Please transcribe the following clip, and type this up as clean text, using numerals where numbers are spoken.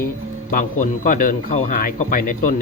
บางคนก็เดินเข้าหายเข้าไปในต้น